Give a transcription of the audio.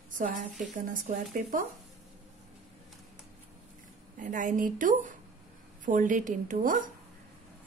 So I have taken a square paper and I need to fold it into a